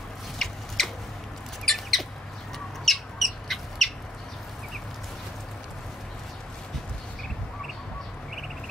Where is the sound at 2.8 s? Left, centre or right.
Centre.